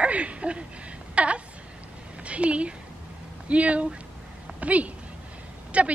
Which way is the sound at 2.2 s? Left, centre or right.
Right.